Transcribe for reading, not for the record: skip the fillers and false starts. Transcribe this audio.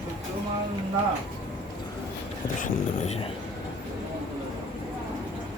কত সুন্দর হয়েছে।